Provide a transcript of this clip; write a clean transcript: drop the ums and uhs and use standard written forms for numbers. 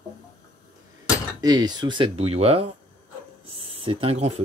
Et sous cette bouilloire, c'est un grand feu.